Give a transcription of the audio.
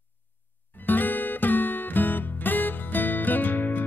(no speech)